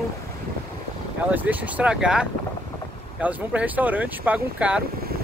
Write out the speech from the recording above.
Elas deixam estragar, elas vão para restaurantes, pagam caro.